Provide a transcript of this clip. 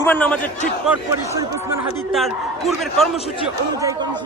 জুমার নামাজের ঠিক পরপরই শরীফ ওসমান হাদি তার পূর্বের কর্মসূচি অনুযায়ী।